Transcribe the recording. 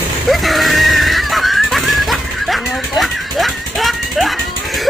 Ayaw pa.